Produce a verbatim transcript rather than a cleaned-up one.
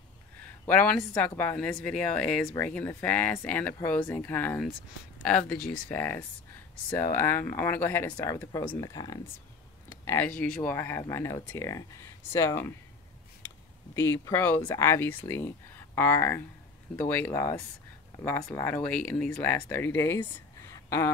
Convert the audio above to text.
What I wanted to talk about in this video is breaking the fast and the pros and cons of the juice fast. So um, I wanna go ahead and start with the pros and the cons. As usual, I have my notes here. So the pros obviously are the weight loss. I lost a lot of weight in these last thirty days. Um,